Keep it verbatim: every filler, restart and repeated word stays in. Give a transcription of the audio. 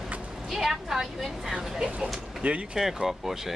Yeah, I can call you anytime today. Yeah, you can call Portia.